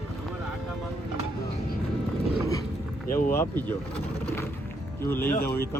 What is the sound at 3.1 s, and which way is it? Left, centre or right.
Speech, left.